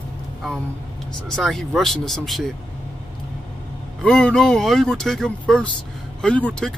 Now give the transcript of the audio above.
It's like he Russian or some shit. Oh no, how you gonna take him first? How you gonna take